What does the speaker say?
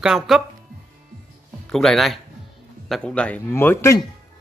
Cao cấp. Cục đẩy này là cục đẩy mới tinh.